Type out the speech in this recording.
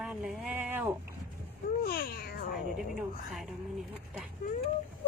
บ้านแล้ว สายเดี๋ยวได้พี่น้องสายเรามาเนี่ยเนาะจ้ะ